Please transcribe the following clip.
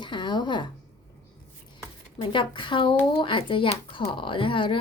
เท้าค่ะ เหมือนกับเขาอาจจะอยากขอนะคะเรื่อง